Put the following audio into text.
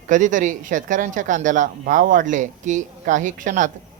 कधीतरी शेतकऱ्यांच्या कांद्याला भाव वाढले की काही क्षणात.